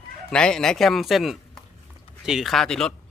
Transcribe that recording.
ไหนไหนแคมเส้น ที่คาติดรถ